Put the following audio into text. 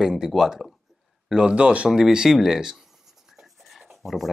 24. Los dos son divisibles, borro por